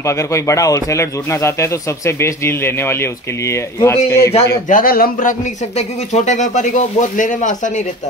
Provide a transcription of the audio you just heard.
अगर कोई बड़ा होलसेलर जुड़ना चाहता है तो सबसे बेस्ट डील लेने वाली है उसके लिए। क्योंकि ये ज्यादा लंब रख नहीं सकते, क्योंकि छोटे व्यापारी को बहुत लेने में आसानी रहता है।